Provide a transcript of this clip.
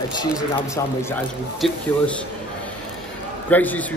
A cheese and ham sandwich, that is ridiculous. Greggs used to be